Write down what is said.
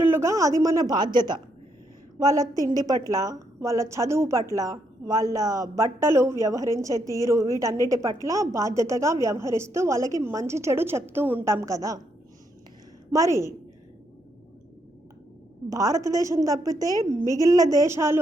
అది మన బాధ్యత. వాళ్ళ తిండి పట్ల, వాళ్ళ చదువు పట్ల, వాళ్ళ బట్టలు వ్యవహరించే తీరు, వీటన్నిటి పట్ల బాధ్యతగా వ్యవహరిస్తూ వాళ్ళకి మంచి చెడు చెప్తూ ఉంటాం కదా. మరి భారతదేశం తప్పితే మిగిలిన దేశాలు.